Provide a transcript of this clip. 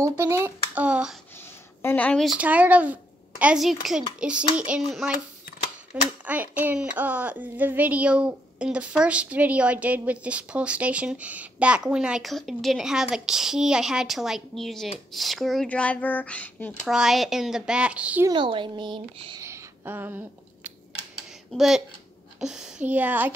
Open it, and I was tired of, as you could see in the video, in the first video I did with this Pullstation, back when I didn't have a key, I had to like use a screwdriver and pry it in the back, you know what I mean. But yeah, I